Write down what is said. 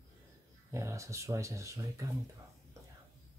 Ya, sesuai, saya sesuaikan itu. Ya.